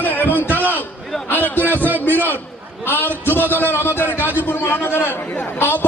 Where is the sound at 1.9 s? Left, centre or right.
Right.